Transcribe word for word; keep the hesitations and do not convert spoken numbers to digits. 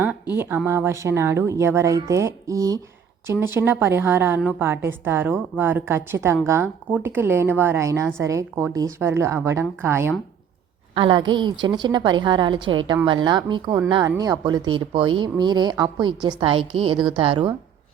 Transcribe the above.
ఈ అమావాస్య నాడు ఎవరైతే ఈ చిన్న చిన్న పరిహారాలను పాటిస్తారో వారు ఖచ్చితంగా కూటికి లేనివారైనా సరే కోటీశ్వరులు అవ్వడం ఖాయం. అలాగే ఈ చిన్న చిన్న పరిహారాలు చేయటం వల్ల మీకు ఉన్న అన్ని అప్పులు తీరిపోయి మీరే అప్పు ఇచ్చే స్థాయికి ఎదుగుతారు.